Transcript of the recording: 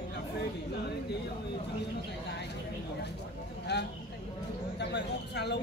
Cà phê nghỉ ngơi tí rồi nó dài dài. Trong này có salon.